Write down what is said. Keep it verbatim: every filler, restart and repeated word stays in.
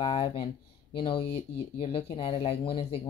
Live, and you know, you, you, you're looking at it like, when is it going?